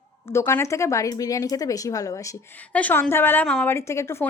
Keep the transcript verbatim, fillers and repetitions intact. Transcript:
দোকানের থেকে বাড়ির বিরিয়ানি খেতে বেশি ভালোবাসি। তাই সন্ধ্যাবেলা মামাবাড়ির থেকে একটু ফোন।